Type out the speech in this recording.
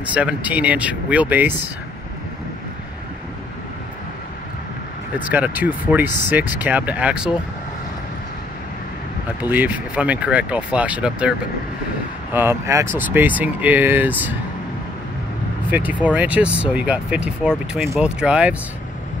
17-inch wheelbase. It's got a 246 cab to axle, I believe. If I'm incorrect, I'll flash it up there, but axle spacing is 54 inches, so you got 54 between both drives.